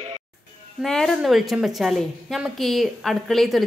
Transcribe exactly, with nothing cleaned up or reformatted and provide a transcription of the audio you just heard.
നേരെ ഒന്ന് വെളിച്ചം വെച്ചാലേ നമുക്ക് ഈ അടുക്കളയിൽ.